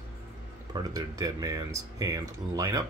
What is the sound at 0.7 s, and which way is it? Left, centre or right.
Speech, centre.